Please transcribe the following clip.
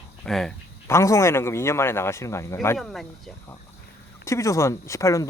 예. 방송에는 그럼 2년 만에 나가시는 거 아닌가요? 6년 만이죠. TV조선 18년도.